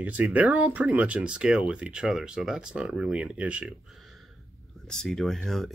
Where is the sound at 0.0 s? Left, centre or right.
Centre.